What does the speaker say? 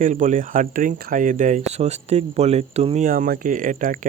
বলে hard drink খাইয়ে দেয়। স্বস্তিক বলে, তুমি আমাকে এটা।